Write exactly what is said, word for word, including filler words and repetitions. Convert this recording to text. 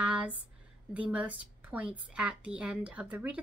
Has the most points at the end of the readathon.